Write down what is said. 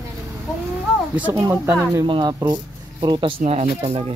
Kung, oh, Gusto kong magtanim yung mga prutas na ano talaga.